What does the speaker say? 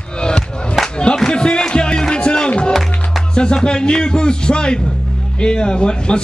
Ma préférée qui arrive maintenant, ça s'appelle New Booze Tribe. Et ouais, ma